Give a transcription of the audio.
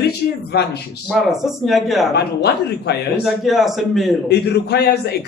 Religion vanishes. Mara se se nyakeang, But what it go requires, nyakea semelo. It requires a